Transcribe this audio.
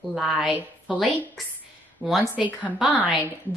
Lye flakes. Once they combine,